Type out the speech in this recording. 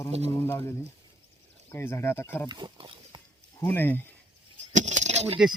मिळून लावलेले काही झाडे आता खराब होऊ नये या उद्देश.